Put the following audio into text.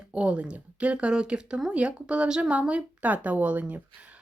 Оленів. Кілька років тому я купила вже маму і тата оленів.